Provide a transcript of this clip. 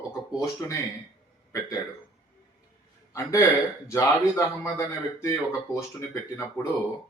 ఒక పోస్టుని పెట్టాడు. అంటే జావీద్ అహ్మద్ అనే వ్యక్తి ఒక పోస్టుని పెట్టినప్పుడు